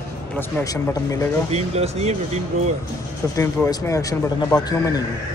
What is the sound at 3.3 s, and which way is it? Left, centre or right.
Speech, centre.